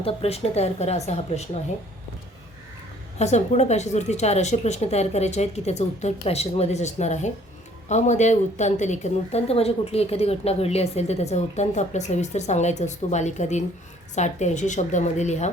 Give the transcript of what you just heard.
आता प्रश्न तयार करा असा हा प्रश्न आहे. हा संपूर्ण पॅसेजवरती चार असे प्रश्न तयार करायचे आहेत की त्याचं उत्तर पॅसेजमध्येच असणार आहे. अमध्ये आहे वृत्तांत लेखन. वृत्तांत म्हणजे कुठली एखादी घटना घडली असेल तर त्याचा वृत्तांत आपला सविस्तर सांगायचा असतो. बालिका दिन 60 ते 80 शब्दामध्ये लिहा.